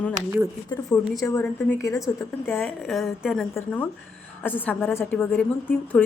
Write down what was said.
म्हणून आणली होती. तर फोडणीच्या वरण तर मी केलंच होतं, पण त्यानंतर मग असं सांबारासाठी वगैरे मग ती थोडी.